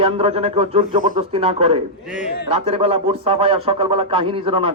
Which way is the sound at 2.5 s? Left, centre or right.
Centre.